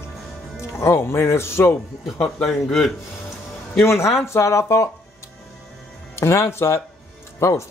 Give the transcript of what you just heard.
Oh man, it's so dang good. You know, in hindsight, I thought, if I was